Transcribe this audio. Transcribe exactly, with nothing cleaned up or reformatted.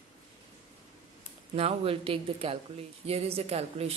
Now we'll take the calculation. Here is the calculation.